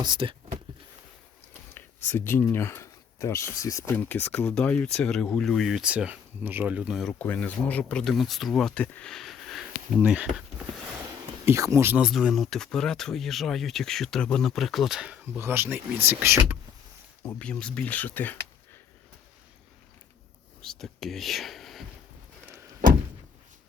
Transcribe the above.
Сидіння теж всі спинки складаються, регулюються. На жаль, одною рукою не зможу продемонструвати. Їх можна здвинути вперед, виїжджають, якщо треба, наприклад, багажний відсік, щоб об'єм збільшити. Ось такий.